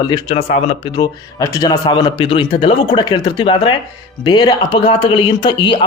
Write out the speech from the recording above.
ಅಲ್ಲಿ ಎಷ್ಟು ಜನ ಸಾವನ್ನಪ್ಪಿದ್ರು, ಅಷ್ಟು ಜನ ಸಾವನ್ನಪ್ಪಿದ್ರು, ಇಂಥದ್ದೆಲ್ಲವೂ ಕೂಡ ಕೇಳ್ತಿರ್ತೀವಿ. ಆದರೆ ಬೇರೆ ಅಪಘಾತಗಳಿಗಿಂತ ಈ